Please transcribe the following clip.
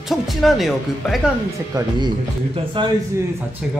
엄청 진하네요. 그 빨간 색깔이. 그렇죠. 일단 사이즈 자체가.